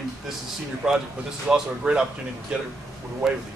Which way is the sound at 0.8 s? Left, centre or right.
Centre.